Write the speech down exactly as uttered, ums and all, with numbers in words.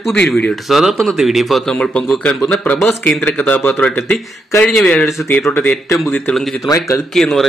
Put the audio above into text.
പുതിയൊരു വീഡിയോ ഇട്ട് സാധാരണ ഇന്നത്തെ വീഡിയോ ഭാഗത്ത് നമ്മൾ പങ്കുവെക്കാൻ പോകുന്ന പ്രഭാസ് കേന്ദ്ര കഥാപാത്രമായിട്ടെത്തി കഴിഞ്ഞ വ്യാഴാഴ്ച തിയേറ്ററിലെ ഏറ്റവും പുതിയ തെലുങ്ക് ചിത്രമായ കൽക്കി എന്ന് പറയുന്ന.